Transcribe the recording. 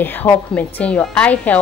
Help maintain your eye health.